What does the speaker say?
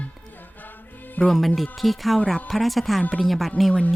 รวมบัณฑิตที่เข้ารับพระราชทานปริญญาบัตรในวัน